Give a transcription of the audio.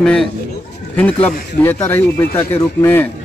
में fin club विजेता रही, उप विजेता के रूप में।